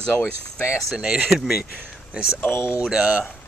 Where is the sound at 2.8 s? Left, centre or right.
Centre.